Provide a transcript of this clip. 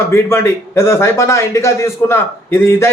Beat బండి, లేదా సైపనా indica తీసుకున్నా ఇది.